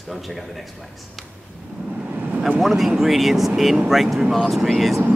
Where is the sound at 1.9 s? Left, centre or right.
Right.